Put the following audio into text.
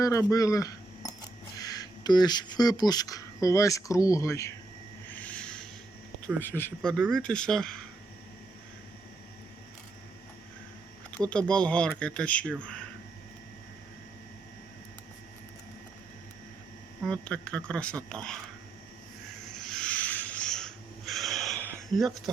Робили. Тобто випуск весь круглий. Тобто, якщо подивитися, хто-то болгарки точив. Ось така красота. Як-то.